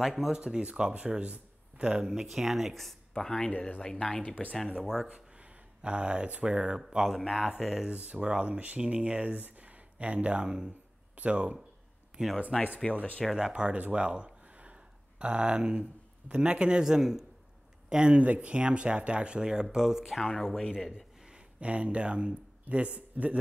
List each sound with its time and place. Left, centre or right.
0.0 s speech: centre
0.4 s speech: right; by 3.5 s centre
3.5 s speech: left
3.8 s speech: centre
5.8 s speech: right
6.4 s speech: centre
7.8 s speech: right
12.1 s a sound: centre
12.5 s speech: centre
13.4 s speech: centre
13.9 s a sound: right
16.3 s speech: right
20.2 s speech: centre
20.9 s speech: right